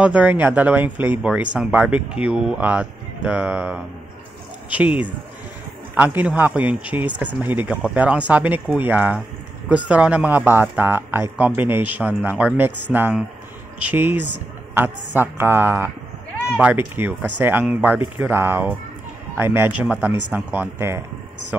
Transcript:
Order niya, dalawa yung flavor, isang barbecue at cheese. Ang kinuha ko yung cheese kasi mahilig ako. Pero ang sabi ni Kuya, gusto raw ng mga bata ay combination ng or mix ng cheese at saka barbecue. Kasi ang barbecue raw ay medyo matamis ng konti. So,